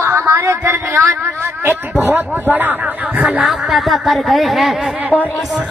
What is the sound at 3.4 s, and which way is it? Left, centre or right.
Speech, centre.